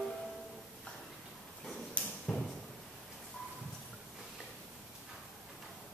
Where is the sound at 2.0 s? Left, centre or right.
Centre.